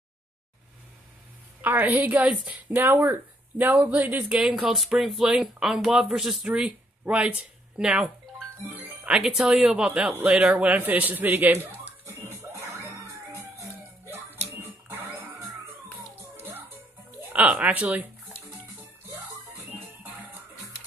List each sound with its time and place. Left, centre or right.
1.6 s a woman's voice: right
4.3 s speech: centre
6.5 s speech: centre
12.1 s music: right
16.2 s music: right
17.3 s speech: centre
20.0 s music: right